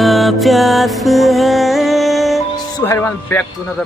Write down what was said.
प्यास है। So everyone, back to another.